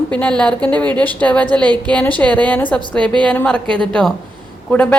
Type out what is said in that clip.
പിന്നെ എല്ലാവർക്കും എന്റെ വീഡിയോ ഇഷ്ടമാച്ചാൽ ലൈക്ക് ചെയ്യാനും ഷെയർ ചെയ്യാനും സബ്സ്ക്രൈബ് ചെയ്യാനും മറക്കരുത് കേട്ടോ. കൂടെ.